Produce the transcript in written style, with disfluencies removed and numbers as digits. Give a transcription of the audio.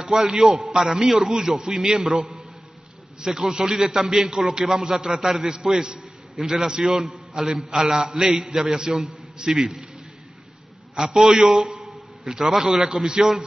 Cual yo, para mi orgullo, fui miembro, se consolide también con lo que vamos a tratar después en relación a la Ley de Aviación Civil. Apoyo el trabajo de la Comisión.